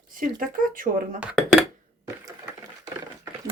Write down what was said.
Сіль така чорна.